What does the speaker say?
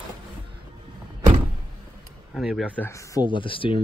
And here we have the full leather steering